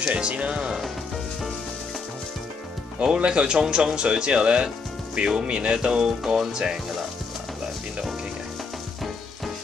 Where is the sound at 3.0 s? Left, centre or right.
Right.